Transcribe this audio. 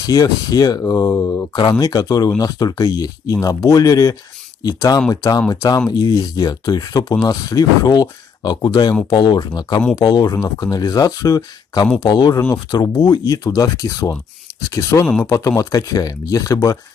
Все краны, которые у нас только есть. И на бойлере, и там, и там, и там, и везде. То есть, чтобы у нас слив шел куда ему положено. Кому положено в канализацию, кому положено в трубу и туда в кессон. С кессона мы потом откачаем. Если бы